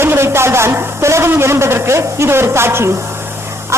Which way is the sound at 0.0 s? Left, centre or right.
Right.